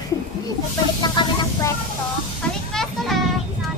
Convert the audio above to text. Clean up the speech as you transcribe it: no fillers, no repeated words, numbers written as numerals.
Nagpalit lang kami ng pwesto. Palit pwesto lang.